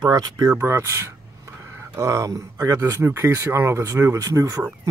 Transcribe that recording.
Brats, beer brats. I got this new case. I don't know if it's new, but it's new for